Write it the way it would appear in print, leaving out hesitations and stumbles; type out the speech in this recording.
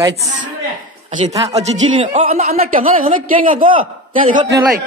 Guys, ashi tha, aji jili, oh, ana, ana kya, ngana, ngana kya nga go. Kya dikho ne lai.